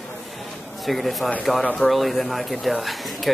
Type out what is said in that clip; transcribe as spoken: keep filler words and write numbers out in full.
Figured if I got up early, then I could uh, catch.